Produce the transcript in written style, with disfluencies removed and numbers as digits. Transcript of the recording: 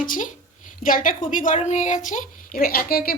জলটা খুবই গরম হয়ে গেছে। এবার একে একে।